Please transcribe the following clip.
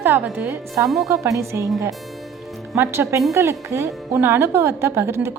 அதாவது சமூக பணி செய்யுங்க. மற்ற பெண்களுக்கு உன் அனுபவத்தை பகிர்ந்து.